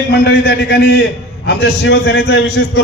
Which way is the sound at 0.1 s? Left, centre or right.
Left.